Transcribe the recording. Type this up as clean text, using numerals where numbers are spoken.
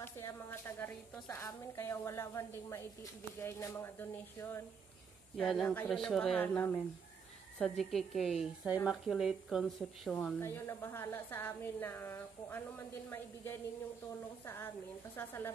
Kasi ang mga taga rito sa amin, kaya wala man ding maibigay na mga donation. Yan ang treasurer namin sa GKK, sa Immaculate Conception. Kayo na bahala sa amin na kung ano man din maibigay ninyong tulong sa amin, pasasalamat.